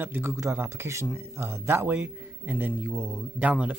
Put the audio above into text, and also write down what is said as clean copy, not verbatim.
Up the Google Drive application that way, and then you will download it.